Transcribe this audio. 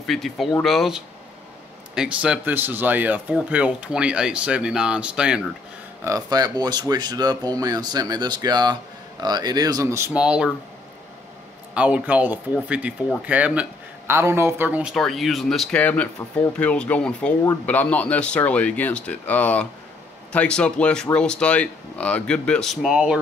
454 does, except this is a 4-pill 2879 standard. Fatboy switched it up on me and sent me this guy. It is in the smaller, I would call the 454 cabinet. I don't know if they're going to start using this cabinet for 4 pills going forward, but I'm not necessarily against it. Takes up less real estate, a good bit smaller.